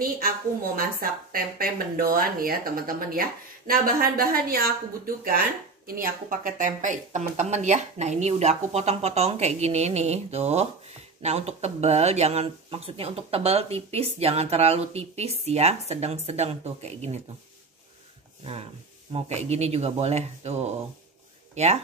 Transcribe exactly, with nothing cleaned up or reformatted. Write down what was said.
Ini aku mau masak tempe mendoan ya teman-teman ya. Nah, bahan-bahan yang aku butuhkan, ini aku pakai tempe teman-teman ya. Nah, ini udah aku potong-potong kayak gini nih tuh. Nah, untuk tebal jangan, maksudnya untuk tebal tipis, jangan terlalu tipis ya, sedang-sedang tuh kayak gini tuh. Nah, mau kayak gini juga boleh tuh ya.